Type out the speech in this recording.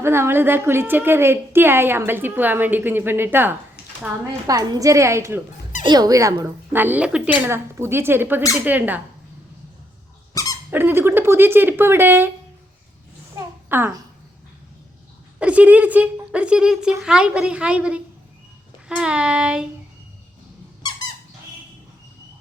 അപ്പോൾ നമ്മളിതാ കുളിച്ചൊക്കെ റെഡിയായി അമ്പലത്തിൽ പോകാൻ വേണ്ടി കുഞ്ഞിപ്പെണ്ണ് കേട്ടോ. സമയം ഇപ്പം 5:30 ആയിട്ടുള്ളൂ. അയ്യോ വീഴാൻ പോണു. നല്ല കുട്ടിയാണിതാ, പുതിയ ചെരുപ്പൊക്കെ ഇട്ടിട്ട് കണ്ടാ. ഇവിടെ ഇത് കൊണ്ട് പുതിയ ചെരുപ്പ് എവിടെ? ആ ഒരു ചിരി ചിരിച്ച്, ഒരു ചിരി ചിരിച്ച്, ഹായ് പറി, ഹായ് പറി, ഹായ്.